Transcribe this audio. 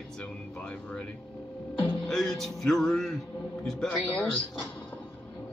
Zone vibe already. Hey, it's Fury! He's back on Years. Earth.